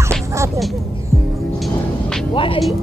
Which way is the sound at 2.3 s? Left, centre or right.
Left.